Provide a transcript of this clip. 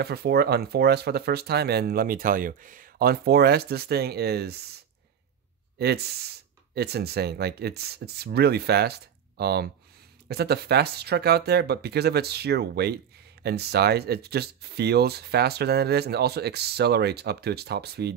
On 4S for the first time, and let me tell you, on 4S, this thing is, it's insane. Like it's really fast. It's not the fastest truck out there, but because of its sheer weight and size, it just feels faster than it is, and it also accelerates up to its top speed.